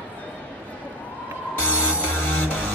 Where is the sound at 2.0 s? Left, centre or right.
Left.